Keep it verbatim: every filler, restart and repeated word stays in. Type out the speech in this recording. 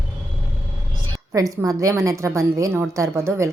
Friends, ಮದುವೆ ಮನೆ ಹತ್ರ ಬಂದ್ವಿ, ನೋಡ್ತಾ ಇರ್ಬೋದು. ವೆಲ್.